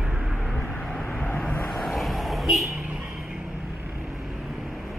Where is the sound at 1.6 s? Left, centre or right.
Centre.